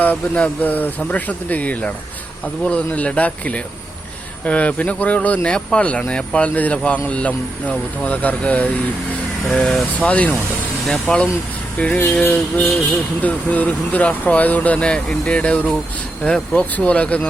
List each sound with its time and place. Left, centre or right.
0.0 s speech: centre
9.5 s speech: centre
11.1 s speech: centre
11.8 s speech: centre